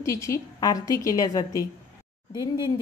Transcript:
तिची आरती केल्या जाते. दिन दिन.